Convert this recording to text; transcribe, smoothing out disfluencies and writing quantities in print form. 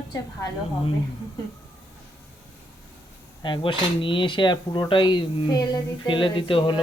হচ্ছে ভালো হবে। একবার সে নিয়ে এসে আর পুরোটাই ফেলে দিতে হলো।